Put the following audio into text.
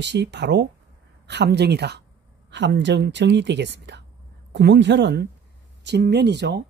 것이 바로 함정이다. 함정정이 되겠습니다. 구멍혈은 진면이죠.